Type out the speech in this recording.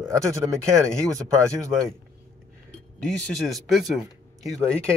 I took it to the mechanic. He was surprised. He was like, these shit is expensive. He's like, he came.